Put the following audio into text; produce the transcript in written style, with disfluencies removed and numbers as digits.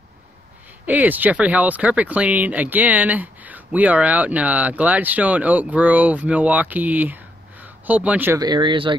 Hey, it's Jeffrey Howells Carpet Cleaning again. We are out in Gladstone, Oak Grove, Milwaukee, whole bunch of areas.